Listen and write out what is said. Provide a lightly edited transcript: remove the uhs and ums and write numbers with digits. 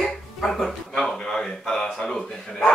Para el cuerpo. Vamos, que va bien, para la salud en general.